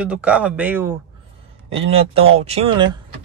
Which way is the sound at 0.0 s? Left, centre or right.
Centre.